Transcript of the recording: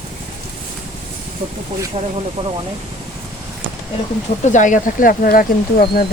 ছোট্ট পরিসরে হলে পরে অনেক এরকম ছোট্ট জায়গা থাকলে আপনারা কিন্তু আপনাদের।